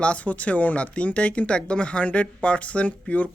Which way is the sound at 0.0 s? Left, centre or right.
Left.